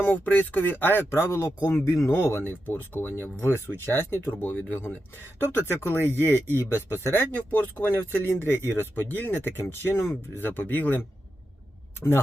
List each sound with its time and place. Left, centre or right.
0.0 s speech: left
6.7 s speech: left